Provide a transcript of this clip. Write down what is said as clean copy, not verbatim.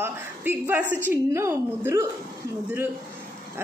Big boss Chinnu ముదురు ముదురు.